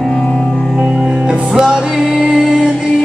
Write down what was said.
And flooded the